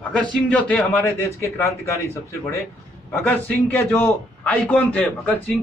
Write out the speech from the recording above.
भगत सिंह जो थे हमारे देश के क्रांतिकारी सबसे बड़े, भगत सिंह के जो आइकॉन थे, भगत सिंह।